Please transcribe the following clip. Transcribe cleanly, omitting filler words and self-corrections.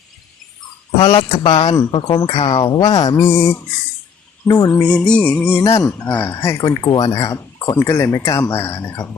เพราะรัฐบาลประโคมข่าวว่ามี นู่นมีนี่มีนั่นให้คนกลัวนะครับ คนก็เลยไม่กล้ามานะครับ